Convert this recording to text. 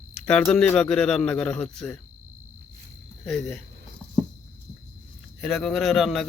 তার জন্য এবার করে রান্না করা হচ্ছে। এই যে এরকম করে রান্না।